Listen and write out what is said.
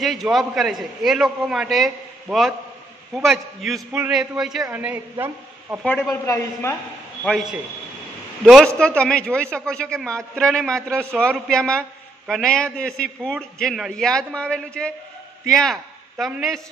જે જોબ કરે છે એ લોકો માટે બહુ ખૂબ જ યુઝફુલ રહેતું હોય છે અને એકદમ અફોર્ડેબલ પ્રાઇસમાં હોય છે. દોસ્તો, તમે જોઈ શકો છો કે માત્ર ને માત્ર 100 રૂપિયામાં કનૈયા દેશી ફૂડ જે નડિયાદમાં આવેલું છે ત્યાં તમને.